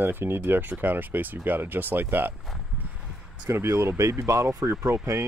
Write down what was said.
And if you need the extra counter space, you've got it just like that. It's going to be a little baby bottle for your propane.